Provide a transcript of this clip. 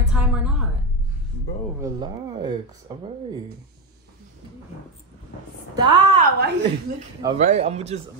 Time or not? Bro, relax. All right. Stop. Why are you looking? All right, I'm just.